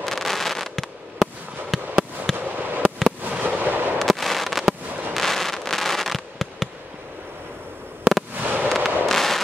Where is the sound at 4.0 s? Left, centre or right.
Centre.